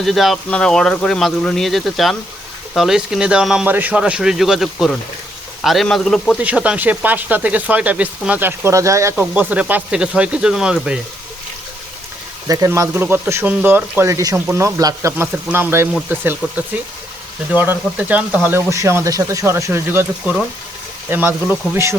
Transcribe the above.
যদি আপনারা অর্ডার করে মাছগুলো নিয়ে যেতে চান, তাহলে স্ক্রিনে দেওয়া নম্বরে সরাসরি যোগাযোগ করুন। আর এই মাছগুলো প্রতি শতাংশে 5টা থেকে 6টা পিস পোনা চাষ করা যায়। একক বছরে 5 থেকে 6 কেজি ওজন আসবে। দেখেন মাছগুলো কত সুন্দর কোয়ালিটি সম্পূর্ণ ব্ল্যাক কাপ মাছের পোনা আমরা এই মুহূর্তে সেল করতেছি। যদি অর্ডার করতে চান, তাহলে অবশ্যই আমাদের সাথে সরাসরি যোগাযোগ করুন। এই মাছগুলো খুবই